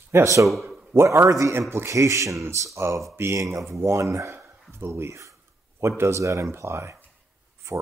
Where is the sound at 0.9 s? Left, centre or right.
Right.